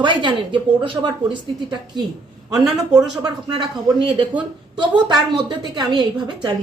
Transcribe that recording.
সবাই জানেন যে পৌরসভার পরিস্থিতিটা কি। অন্যান্য পৌরসভার আপনারা খবর নিয়ে দেখুন, তবু তার মধ্যে থেকে আমি এইভাবে চালিয়ে।